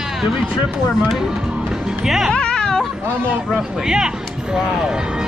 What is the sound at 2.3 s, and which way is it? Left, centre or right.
Music, left.